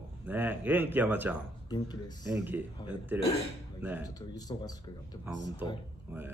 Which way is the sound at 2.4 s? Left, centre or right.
Centre.